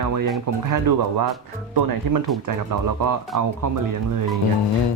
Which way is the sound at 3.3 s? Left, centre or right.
Right.